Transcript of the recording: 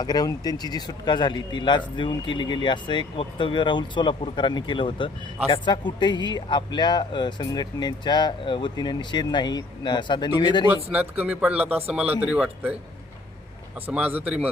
आग्र्याहून त्यांची जी सुटका झाली ती लाच देऊन केली गेली असं एक वक्तव्य राहुल सोलापूरकरांनी केलं होतं. त्याचा कुठेही आपल्या संघटनेच्या वतीने निषेध नाही, साधं तुम्ही निवेदन पोचण्यात कमी पडलात असं मला तरी वाटतंय, असं माझं तरी मत.